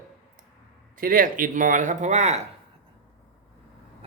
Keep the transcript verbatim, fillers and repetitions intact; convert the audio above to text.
ที่เรียกอิฐมอญครับ เพราะว่า